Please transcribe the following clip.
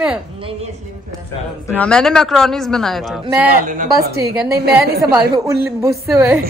नहीं, इसलिए मैं थोड़ा सा। हाँ, मैंने मैक्रोनीज बनाए थे। मैं बस ठीक है, नहीं मैं नहीं संभाल, गुस्से हुए।